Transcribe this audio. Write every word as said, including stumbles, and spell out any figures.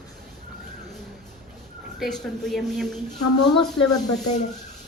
Taste ಅಂತೂ yummy yummy. ಆ momos flavour ಬರ್ತಾ ಇದೆ.